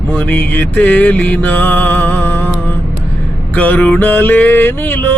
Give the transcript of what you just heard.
మునిగి తేలినా, కరుణలేని.